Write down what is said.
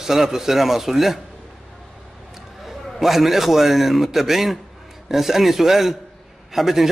والصلاة والسلام على رسول الله. واحد من الإخوة المتبعين سألني سؤال حبيت.